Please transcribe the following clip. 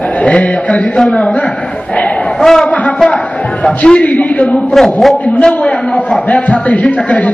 É, acredita não, né? Ah, mas rapaz, Tiririca não provou que não é analfabeto, já tem gente acreditando.